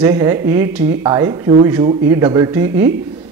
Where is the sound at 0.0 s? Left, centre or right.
Centre.